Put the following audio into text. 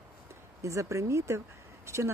І запримітив, що на